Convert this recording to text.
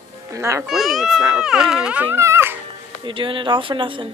I'm not recording. It's not recording anything. You're doing it all for nothing.